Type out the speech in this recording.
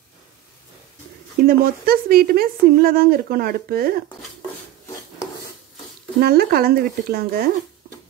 இந்த மொத்த ஸ்வீட்டுமே சிம்மில் தாங்க இருக்கணும் அடுப்பு. நல்லா கலந்து விட்டுக்கலாங்க.